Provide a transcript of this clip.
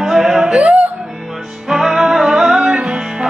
Till death do us part.